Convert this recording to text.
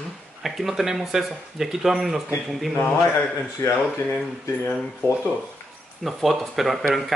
Aquí no tenemos eso. Y aquí todavía nos confundimos mucho. No, En Seattle tenían fotos. No fotos, pero en